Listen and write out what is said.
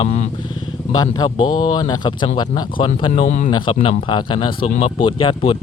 บ้านท่าบ่อนะครับ จังหวัดนครพนมนะครับนำพาคณะสงฆ์มาโปรดญาติโปรด